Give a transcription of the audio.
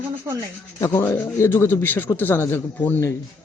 কোনো ফোন নেই। এখন এ যুগে তো বিশ্বাস করতে চায় না যে ফোন নেই।